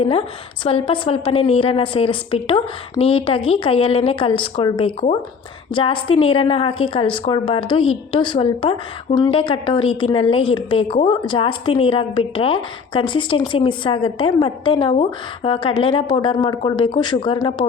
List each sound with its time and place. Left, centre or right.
0.0 s a woman's voice: left